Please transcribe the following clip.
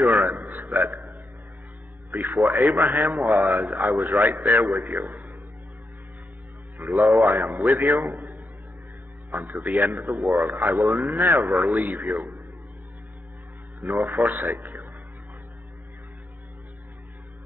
Assurance that before Abraham was, I was right there with you. And lo, I am with you unto the end of the world. I will never leave you nor forsake you.